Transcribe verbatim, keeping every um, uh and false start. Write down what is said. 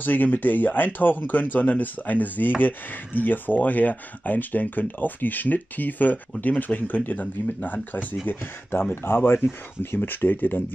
Säge, mit der ihr eintauchen könnt, sondern es ist eine Säge, die ihr vorher einstellen könnt auf die Schnitttiefe und dementsprechend könnt ihr dann wie mit einer Handkreissäge damit arbeiten und hiermit stellt ihr dann